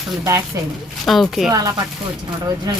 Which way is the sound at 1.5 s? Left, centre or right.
Right.